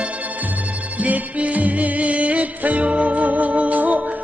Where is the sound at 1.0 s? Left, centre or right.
Right.